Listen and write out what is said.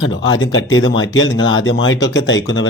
കണ്ടോ, ആദ്യം കട്ട് ചെയ്ത് മാറ്റിയാൽ നിങ്ങൾ ആദ്യമായിട്ടൊക്കെ തയ്ക്കുന്നവർ.